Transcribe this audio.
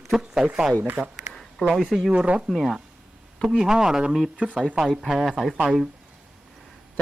ชุดสายไฟนะครับ กล่อง ECU รถเนี่ย ทุกยี่ห้อเราจะมีชุดสายไฟแพรสายไฟ